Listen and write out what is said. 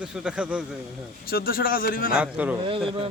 1400 টাকা জরিমানা। মাত্র।